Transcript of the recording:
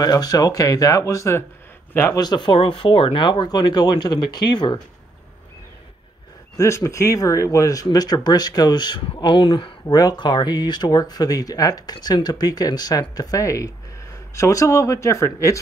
So okay, that was the 404. Now we're going to go into the McKeever. This McKeever, it was Mr. Briscoe's own rail car. He used to work for the Atkinson, Topeka, and Santa Fe. So it's a little bit different. It's